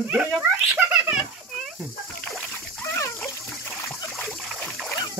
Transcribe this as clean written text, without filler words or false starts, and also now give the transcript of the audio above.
Yap.